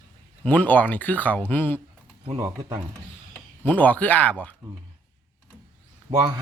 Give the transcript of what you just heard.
หมุนออกนี่คือเขาหึ หมุนออกคือตั้ง หมุนออกคืออ้าบ่ อืมบ่